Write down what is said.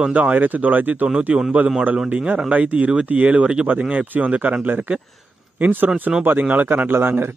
வந்து 1999 மாடல் வண்டிங்க. 2027 வரைக்கும் பார்த்தீங்கன்னா எஃப்சி வந்து கரண்ட்டில் இருக்குது. இன்சூரன்ஸும் பார்த்தீங்கன்னா கரண்ட்டில் தாங்க இருக்குது.